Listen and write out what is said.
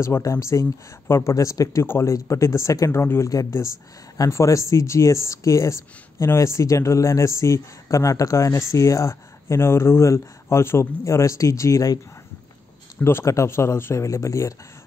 What I'm saying for respective college, but in the second round you will get this. And for SC, GS, KS, SC General, NSC Karnataka, NSC rural also, or STG, right? Those cutoffs are also available here.